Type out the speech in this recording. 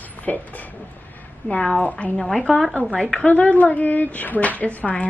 Fit. Now, I know I got a light colored luggage, which is fine.